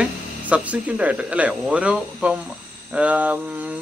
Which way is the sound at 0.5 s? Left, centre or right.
Right.